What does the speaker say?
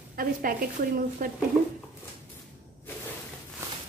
अब इस पैकेट को रिमूव करते हैं।